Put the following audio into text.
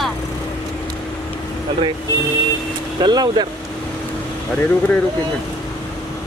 चल रे, चल ना उधर। अरे रुक रे, रुक एक मिनट।